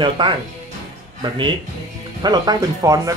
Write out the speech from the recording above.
นวตั้ง แบบนี้ ถ้าเราตั้งเป็น front นะ